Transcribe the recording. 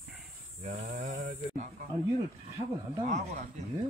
야, 아니, 얘를 다 하고 난 다음에. 하고 난 뒤에. 예.